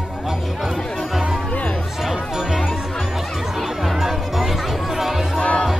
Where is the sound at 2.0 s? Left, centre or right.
Centre.